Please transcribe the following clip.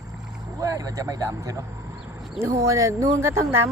ว้ยมันจะไม่ดำใช่เนาะ โอ้โหเดี๋ยวนู่นก็ต้องดำ